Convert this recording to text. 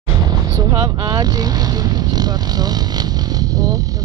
Słucham, a dzięki, dzięki ci bardzo. O,